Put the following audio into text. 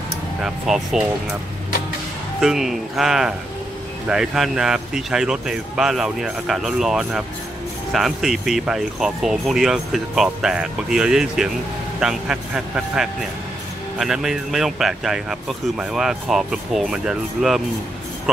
นะครับขอบโฟมครับ ซึ่งถ้า หลายท่านนะครับที่ใช้รถในบ้านเราเนี่ยอากาศร้อนๆครับ 3-4 ปีไปขอบโฟมพวกนี้ก็คือจะกรอบแตกบางทีเราได้ยินเสียงดังแพ็กแพ็กแพ็กแพ็กเนี่ย อันนั้นไม่ต้องแปลกใจครับ ก็คือหมายว่าขอบลำโพงมันจะเริ่ม